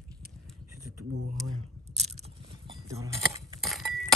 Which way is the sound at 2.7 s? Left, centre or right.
Centre.